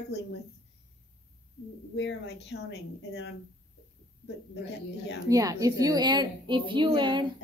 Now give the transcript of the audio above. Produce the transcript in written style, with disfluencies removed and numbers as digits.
Struggling with where am I counting, and then I'm, but again, yeah. Yeah, if you add.